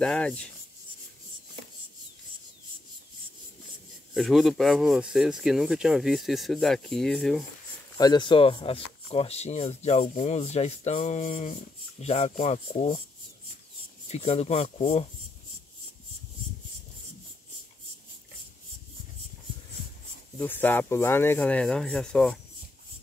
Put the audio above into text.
Eu juro pra vocês que nunca tinha visto isso daqui, viu? Olha só, as costinhas de alguns já estão já com a cor, ficando com a cor do sapo lá, né, galera? Olha só.